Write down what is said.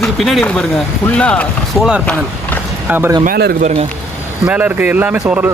இதுக்கு பின்னாடி இருக்கு பாருங்க, ஃபுல்லாக சோலார் பேனல். அங்கே பாருங்க, மேலே இருக்குது பாருங்க, மேலே இருக்க எல்லாமே